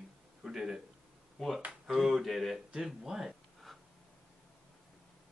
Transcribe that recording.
Who did it? What? Who did it? Did what?